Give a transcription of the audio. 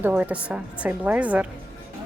Дивитися цей блейзер.